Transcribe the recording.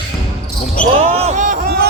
몸.